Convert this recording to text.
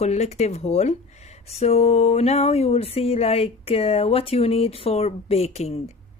Collective haul. So now you will see like what you need for baking.